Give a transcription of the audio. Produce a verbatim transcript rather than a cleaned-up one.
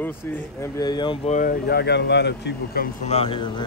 Boosie, N B A YoungBoy, y'all got a lot of people coming from out here, man.